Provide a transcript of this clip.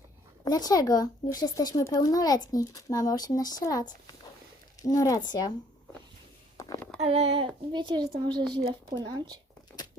Dlaczego? Już jesteśmy pełnoletni. Mamy 18 lat. No racja. Ale wiecie, że to może źle wpłynąć?